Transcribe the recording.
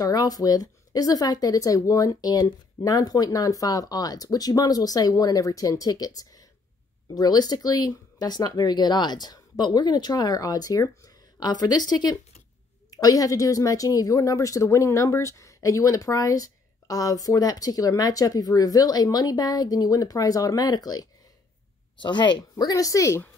Start off with is the fact that it's a 1 in 9.95 odds, which you might as well say 1 in every 10 tickets. Realistically, that's not very good odds, but we're going to try our odds here. For this ticket, all you have to do is match any of your numbers to the winning numbers, and you win the prize for that particular matchup. If you reveal a money bag, then you win the prize automatically. So, hey, we're going to see.